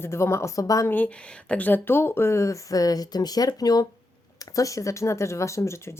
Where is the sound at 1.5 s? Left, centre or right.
Left.